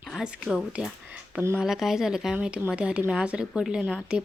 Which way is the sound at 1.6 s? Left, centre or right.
Centre.